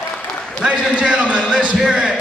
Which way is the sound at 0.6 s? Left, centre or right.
Right.